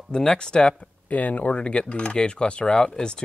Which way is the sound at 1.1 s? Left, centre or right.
Left.